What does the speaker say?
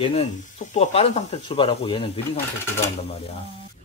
얘는 속도가 빠른 상태에서 출발하고 얘는 느린 상태에서 출발한단 말이야.